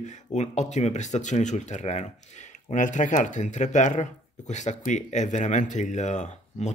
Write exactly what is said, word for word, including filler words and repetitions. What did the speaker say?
Un, ottime prestazioni sul terreno. Un'altra carta in tre per, questa qui è veramente il motore.